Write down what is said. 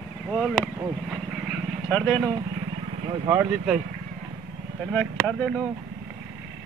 بول۔ چھڈ دے اینوں۔ میں چھڈ دتا ای۔ تینوں میں چھڈ دے اینوں۔